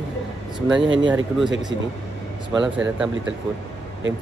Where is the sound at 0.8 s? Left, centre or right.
Right.